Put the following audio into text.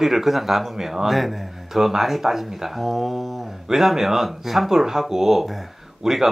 머리를 그냥 감으면 네네네. 더 많이 빠집니다. 오. 왜냐하면 네. 샴푸를 하고 네. 우리가